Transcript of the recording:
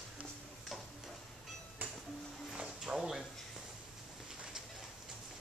Rolling.